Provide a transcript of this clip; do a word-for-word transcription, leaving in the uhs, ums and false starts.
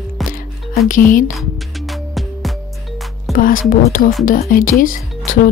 Again pass both of the edges through.